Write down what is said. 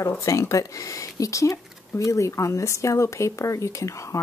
Thing, but you can't really, on this yellow paper, you can hardly.